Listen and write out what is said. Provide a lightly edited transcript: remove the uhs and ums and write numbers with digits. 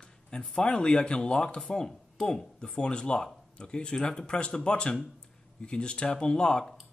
And finally, I can lock the phone. Boom, the phone is locked. Okay, so you don't have to press the button. You can just tap on lock.